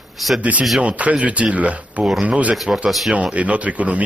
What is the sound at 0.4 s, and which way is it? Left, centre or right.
Speech, right.